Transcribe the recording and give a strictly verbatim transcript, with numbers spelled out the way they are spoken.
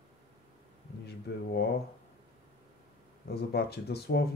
niż było. No zobaczcie, dosłownie.